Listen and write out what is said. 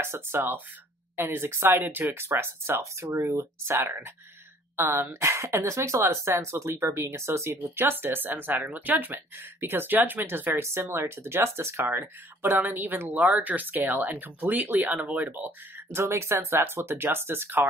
Itself and is excited to express itself through Saturn. And this makes a lot of sense with Libra being associated with justice and Saturn with judgment, because judgment is very similar to the Justice card, but on an even larger scale and completely unavoidable. And so it makes sense that's what the Justice card